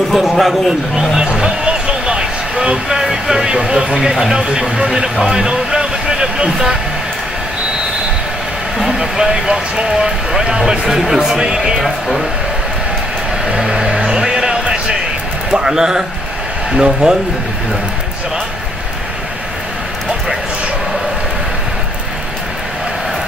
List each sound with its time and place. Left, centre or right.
0.1 s speech: centre
1.2 s music: right
2.9 s speech: centre
8.9 s speech: centre
13.6 s a sound: centre
15.5 s speech: centre